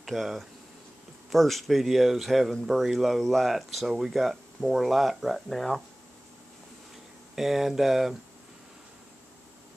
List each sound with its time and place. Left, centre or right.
0.0 s speech: centre
7.3 s speech: centre